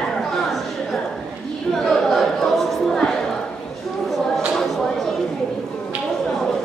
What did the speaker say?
壮士的，一个个都出来了。出国生活辛苦，抖擞。